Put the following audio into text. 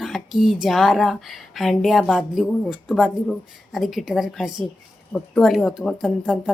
ಟಾಕಿ, ಜಾರ, ಹಂಡ್ಯಾ, ಬಾದ್ಲಿಗಳು, ಅಷ್ಟು ಬಾದ್ಲಿಗಳು ಅದಕ್ಕೆ ಇಟ್ಟಿದ್ದಾರೆ ಕಳಸಿ. ಒಟ್ಟು ಅಲ್ಲಿ ಹೊತ್ಕೊಂಡು ತಂದು ತಂದು.